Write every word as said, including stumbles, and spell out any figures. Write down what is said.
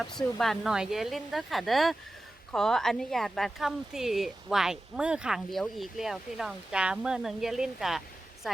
สู่บ้านหน่อยเยลินเด้อค่ะเด้อ ขออนุญาตบาดคำที่ไหวมือข้างเดียวอีกแล้ว พี่น้องจ้าเมื่อหนึ่งเยลินกะใส่